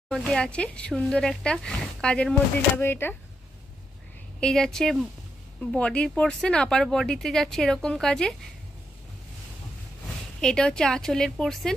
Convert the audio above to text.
মধ্যে আছে, সুন্দর একটা কাজের মধ্যে যাবে এটা। এই যাচ্ছে বডির পোর্শন, আপার বডিতে যাচ্ছে এরকম কাজে। এটা হচ্ছে আঁচলের পোর্শন।